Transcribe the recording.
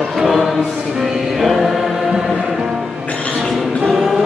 Comes to the earth.